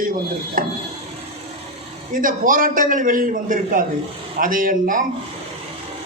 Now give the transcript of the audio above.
வந்திருக்காது, இந்த போராட்டங்கள் வெளியில் வந்திருக்காது. அதையெல்லாம்.